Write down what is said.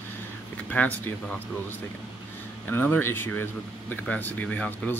The capacity of the hospitals is taken up. And another issue is with the capacity of the hospitals.